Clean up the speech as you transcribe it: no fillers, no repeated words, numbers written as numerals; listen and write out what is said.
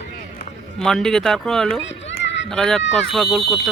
মান্ডিকে দাঁড় করালো, দেখা যাক কসবা গোল করতে।